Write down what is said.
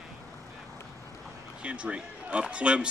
Kendrick of Clemson.